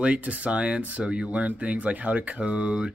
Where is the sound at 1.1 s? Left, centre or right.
Right.